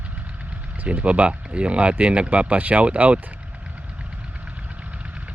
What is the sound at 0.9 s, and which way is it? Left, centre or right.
Speech, right.